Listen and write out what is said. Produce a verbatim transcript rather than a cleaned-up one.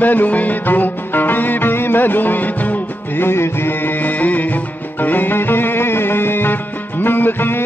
ما نويتو، حبيبي ما نويتو يغيب يغيب من غير.